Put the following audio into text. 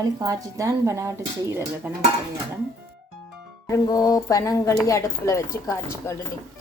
காய்ச்சி தான் பனாட்டு செய்கிறது பனங்காய் பணியாரம். பாருங்கோ, பனங்களி அடுப்பில் வச்சு காய்ச்சி கொண்டு.